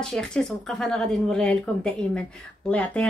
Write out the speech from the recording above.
شي أختي توقف، أنا غادي نوريها لكم دائما. الله يعطيها.